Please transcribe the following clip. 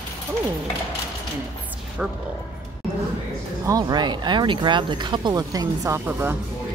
Oh, and it's purple. All right, I already grabbed a couple of things off of the